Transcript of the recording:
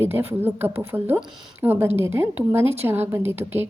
Full ಕಪ್ಪು full ಬಂದಿದೆ. ತುಂಬಾ ಚೆನ್ನಾಗಿ ಬಂದಿತ್ತು ಕೇಕ್.